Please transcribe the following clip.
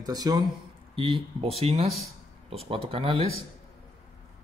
Y bocinas, los cuatro canales.